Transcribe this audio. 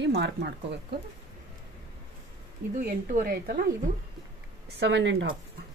Mark ಮಾಡ್ಕೋಬೇಕು. ಇದು 8.5 ಆಯ್ತಲ್ಲ, ಇದು 7.5.